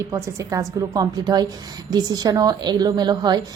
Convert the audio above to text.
প্রসেসে কাজগুলো কমপ্লিট হয়, ডিসিশনও এলোমেলো হয়।